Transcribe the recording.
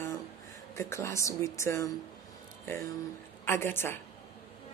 The class with Agatha.